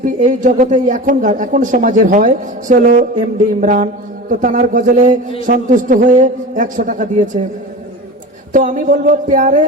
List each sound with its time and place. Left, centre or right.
0.0 s speech: right
8.5 s speech: right